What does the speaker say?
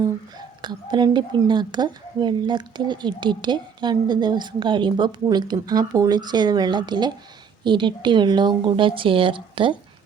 കപ്പലണ്ടി പിണ്ണാക്ക് വെള്ളത്തിൽ ഇട്ടിട്ട് 2 ദിവസം കഴിയുമ്പോൾ പുളിക്കും. ആ പുളിച്ച വെള്ളത്തിൽ ഇരട്ടി വെള്ളവും കൂടെ ചേർത്ത്.